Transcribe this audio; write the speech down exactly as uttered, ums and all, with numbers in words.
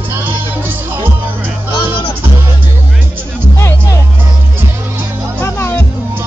Hey, hey. Come on.